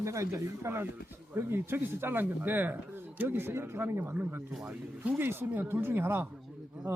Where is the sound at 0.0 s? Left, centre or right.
Right; by 5.1 s centre.